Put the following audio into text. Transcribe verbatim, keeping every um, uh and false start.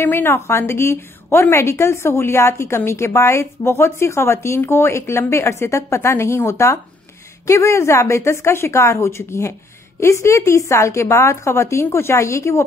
में नाख्वांदगी और मेडिकल सहूलियात की कमी के बायस बहुत सी खवातीन को एक लंबे अरसे तक पता नहीं होता कि वे ज़ियाबितस का शिकार हो चुकी हैं। इसलिए तीस साल के बाद खवातीन को चाहिए कि वो।